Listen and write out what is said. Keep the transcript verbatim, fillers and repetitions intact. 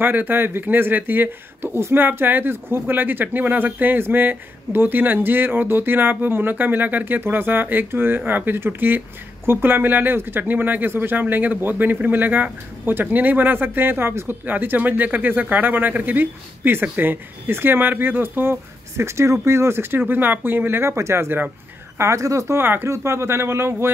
रहता है, वीकनेस रहती है, तो उसमें आप चाहें तो इस खूब कला की चटनी बना सकते हैं। इसमें दो तीन अंजीर और दो तीन आप मुनक्का मिला करके थोड़ा सा एक जो आपकी जो चुटकी खूब कला मिला ले, उसकी चटनी बना के सुबह शाम लेंगे तो बहुत बेनिफिट मिलेगा। वो चटनी नहीं बना सकते हैं तो आप इसको आधी चम्मच लेकर के इसका काढ़ा बना करके भी पी सकते हैं। इसकी M R P है दोस्तों सिक्सटी रुपीज़ और सिक्सटी रुपीज़ में आपको ये मिलेगा पचास ग्राम। आज का दोस्तों आखिरी उत्पाद बताने वाला हूँ वो।